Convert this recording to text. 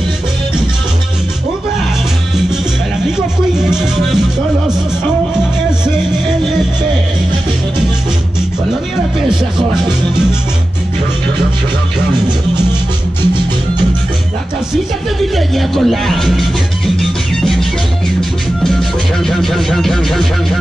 ¡Upa! El amigo Queen, todos OSLP. Colonia La Pesajón. La casita tepiteña con la.